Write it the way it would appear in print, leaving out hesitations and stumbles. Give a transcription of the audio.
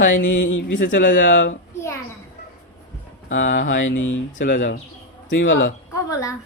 হয়নি, পিছে চলে যাও। পেয়ারা। হয়নি, চলে যাও। তুমি বলো। কমলা।